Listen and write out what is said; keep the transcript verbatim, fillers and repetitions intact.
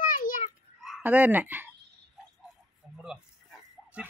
അത് തന്നെ.